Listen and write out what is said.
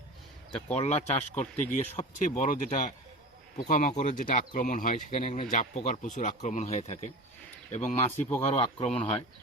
তা করলা চাষ করতে গিয়ে সবচেয়ে বড় যেটা পোকামাকড়ের যেটা আক্রমণ হয়, সেখানে জাপ পোকার প্রচুর আক্রমণ হয়ে থাকে এবং মাছি পোকারও আক্রমণ হয়।